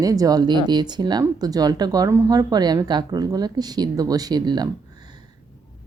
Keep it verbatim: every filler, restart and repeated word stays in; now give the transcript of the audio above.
জল দিয়ে দিয়েছিলাম। তো জলটা গরম হওয়ার পরে আমি কাঁকরোলগুলোকে সিদ্ধ বসিয়ে দিলাম।